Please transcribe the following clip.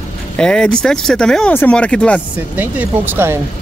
É distante pra você também ou você mora aqui do lado? 70 e poucos km.